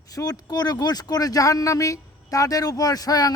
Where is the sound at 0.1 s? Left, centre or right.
Left.